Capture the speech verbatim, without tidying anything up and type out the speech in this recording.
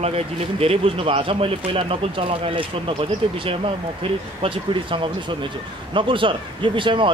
चौलागाईजीले पनि धेरै बुझ्नु भएको छ। मैले पहिला नकुल चौलागाईलाई सोध्न खोजेँ, त्यो विषयमा म फेरि पछि पीडितसँग पनि सोध्नेछु। नकुल सर, यो विषयमा।